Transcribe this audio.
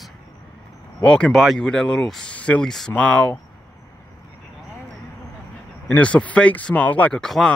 Walking by you with that little silly smile. And it's a fake smile. It's like a clown.